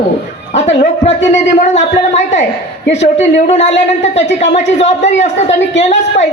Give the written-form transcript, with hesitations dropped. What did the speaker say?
आता लोकप्रतिनिधी म्हणून आपल्याला माहित आहे की शेवटी निवडून आल्यानंतर त्याची कामाची जबाबदारी असते, त्यांनी केलंच पाहिजे.